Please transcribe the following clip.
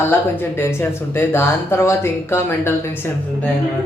మళ్ళీ కొంచెం టెన్షన్స్ ఉంటాయి, దాని తర్వాత ఇంకా మెంటల్ టెన్షన్స్ ఉంటాయి అన్నమాట.